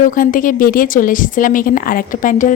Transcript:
ওখান থেকে বেরিয়ে চলে এসেছিলাম এখানে আর একটা প্যান্ডেল।